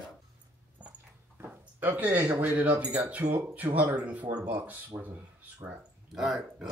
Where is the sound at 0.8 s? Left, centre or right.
Centre.